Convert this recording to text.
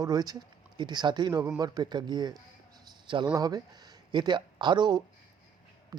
রয়েছে। এটি 7ই নভেম্বর প্রেক্ষাগৃহে চালানো হবে। এতে আরও।